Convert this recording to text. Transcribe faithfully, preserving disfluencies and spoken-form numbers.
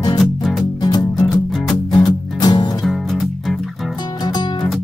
(no speech)